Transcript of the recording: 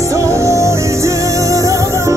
소리를 들어봐.